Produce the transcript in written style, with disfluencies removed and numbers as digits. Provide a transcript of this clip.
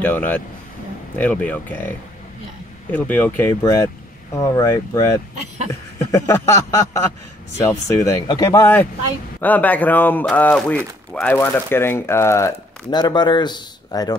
Donut. Yeah. It'll be okay. Yeah. It'll be okay, Brett. All right, Brett. Self-soothing. Okay, bye. Bye. Well, I'm back at home. I wound up getting Nutter Butters. I don't